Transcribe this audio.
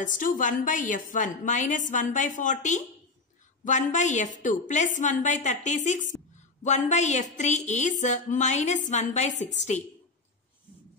To 1 by F1 minus 1 by 40, 1 by F2 plus 1 by 36, 1 by F3 is minus 1 by 60.